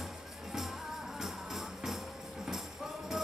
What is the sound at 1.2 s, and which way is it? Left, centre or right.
Music, centre.